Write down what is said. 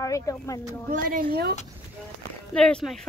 Sorry, don't mind the noise. Good, and you? There's my friend.